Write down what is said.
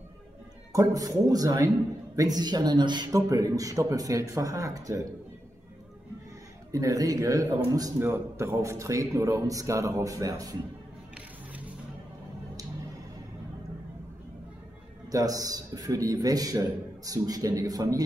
Konnten froh sein, wenn sie sich an einer Stoppel im Stoppelfeld verhakte. In der Regel aber mussten wir darauf treten oder uns gar darauf werfen. Das für die Wäsche zuständige Familienmitglied.